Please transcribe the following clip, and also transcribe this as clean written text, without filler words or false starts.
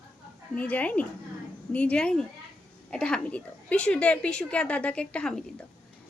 নিয়ে যায়নি, নিয়ে যায়নি। একটা হামি দিয়ে দাও পিসুকে আর দাদাকে একটা হামি দিয়ে দাও।